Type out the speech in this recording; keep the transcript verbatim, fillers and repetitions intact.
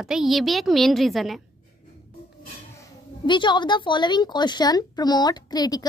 ये भी एक मेन रीज़न है। Which of the following question promote critical